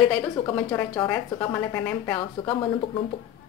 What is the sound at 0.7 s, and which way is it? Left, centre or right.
A woman's voice, centre.